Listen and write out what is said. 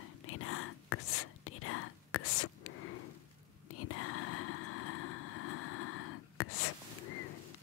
Relax, relax, relax.